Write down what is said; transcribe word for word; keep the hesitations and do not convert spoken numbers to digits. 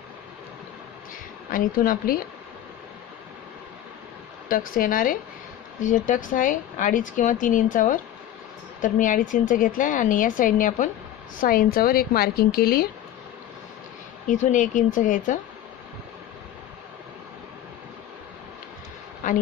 आणि इथून आपली टक्स येणार आहे. जे टक्स आहे अडीच किंवा तीन इंचावर, तर मी अडीच इंच घेतला आहे आणि या साईडने आपण सहा इंचावर एक मार्किंग केली आहे. इथून एक इंच घ्यायचं आणि.